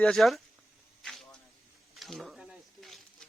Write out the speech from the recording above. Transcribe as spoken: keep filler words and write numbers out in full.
আছে আর?